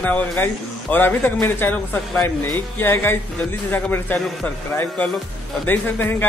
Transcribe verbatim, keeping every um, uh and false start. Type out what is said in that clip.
होगा गाइस। और अभी तक मेरे चैनल को सब्सक्राइब नहीं किया है गाइस तो जल्दी से जाकर मेरे चैनल को सब्सक्राइब कर लो। और देख सकते हैं।